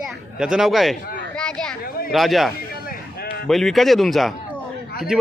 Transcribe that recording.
याचं नाव काय? राजा. राजा. बैल विकायचा आहे तुमचा? किती?